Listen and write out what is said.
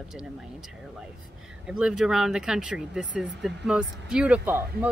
Lived in my entire life. I've lived around the country. This is the most beautiful,